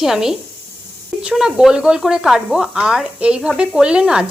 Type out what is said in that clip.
আমি কিচ্ছু না, গোল গোল করে কাটবো। আর এইভাবে করলে না।